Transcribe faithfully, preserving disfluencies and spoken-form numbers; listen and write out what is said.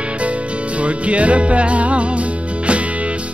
Forget about.